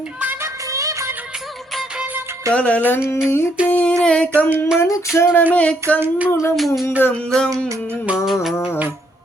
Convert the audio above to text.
కలలన్నీ తీరే కమ్మని క్షణమే కన్నుల ముందందమ్మా.